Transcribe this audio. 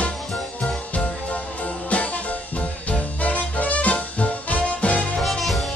(no speech)